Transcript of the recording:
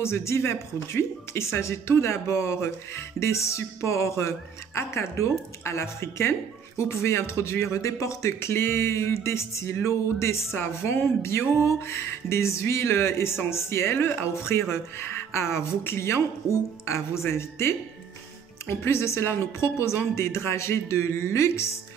Divers produits. Il s'agit tout d'abord des supports à cadeaux à l'africaine. Vous pouvez introduire des porte-clés, des stylos, des savons bio, des huiles essentielles à offrir à vos clients ou à vos invités. En plus de cela, nous proposons des dragées de luxe.